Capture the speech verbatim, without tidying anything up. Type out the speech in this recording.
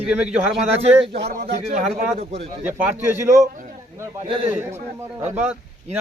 সিপিএমে কিছু হারমাদ আছে, সিপিএমে হারমাদ যে প্রার্থী হয়েছিল, ঠিক আছে, হারমাদ।